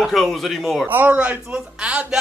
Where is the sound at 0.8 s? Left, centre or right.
Right.